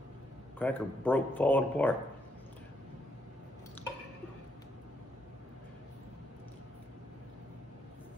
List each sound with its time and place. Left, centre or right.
0.6 s speech: centre